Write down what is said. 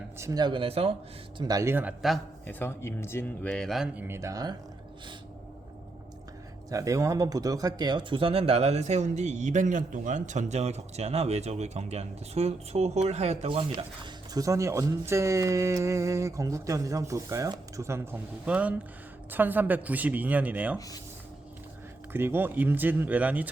침략을 해서 좀 난리가 났다 해서 임진왜란입니다. 자, 내용 한번 보도록 할게요. 조선은 나라를 세운 뒤 200년 동안 전쟁을 겪지 않아 외적을 경계하는 데 소홀하였다고 합니다. 조선이 언제 건국되었는지 한번 볼까요? 조선 건국은 1392년이네요. 그리고 임진왜란이